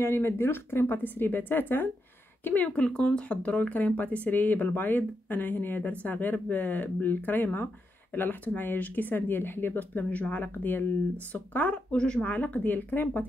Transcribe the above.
يعني ما ديروش ال crème pâtissière بتاتا. كما يمكن لكم تحضروا ال crème pâtissière بالبيض، أنا هنا درتها غير بالكريمه. الا لاحظتوا معايا جوج كيسان ديال الحليب ضفت لهم جوج معالق ديال السكر وجوج معالق ديال ال crème.